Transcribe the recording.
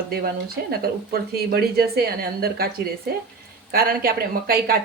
દેવાનું છે, નકર ઉપરથી બળી જશે અને અંદર કાચી રહેશે, કારણ કે આપણે મકાઈ કાચી.